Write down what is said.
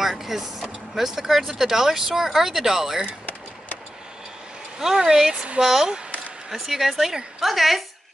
Because most of the cards at the dollar store are the dollar. All right, well, I'll see you guys later. Well, guys,